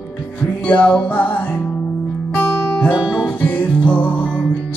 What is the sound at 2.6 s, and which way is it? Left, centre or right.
Music, left.